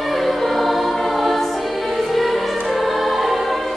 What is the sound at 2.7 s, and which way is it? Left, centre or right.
Music, centre.